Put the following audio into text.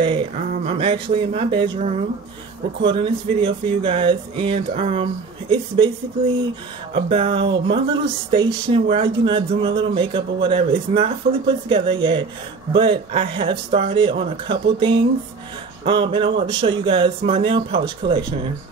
I'm actually in my bedroom recording this video for you guys, and it's basically about my little station where I do my little makeup or whatever. It's not fully put together yet, but I have started on a couple things, and I want to show you guys my nail polish collection.